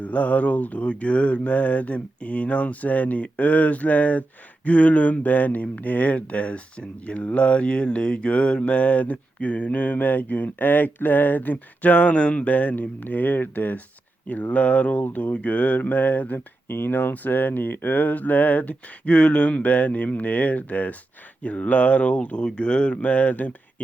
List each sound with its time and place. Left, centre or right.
0.0 s speech: left